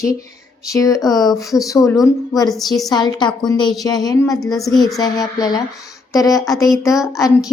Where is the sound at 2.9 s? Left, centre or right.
Centre.